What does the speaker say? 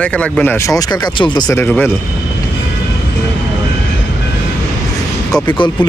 একা লাগবে না, সংস্কার কাজ চলতেছে রে রুবেল। কপিকল।